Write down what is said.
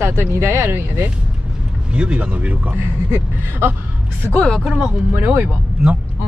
あと2台あるんやで。指が伸びるか。あ、すごいわ、車ほんまに多いわ。の。